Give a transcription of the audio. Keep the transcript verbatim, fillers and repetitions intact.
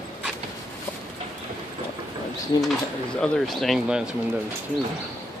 I've seen his other stained glass windows too.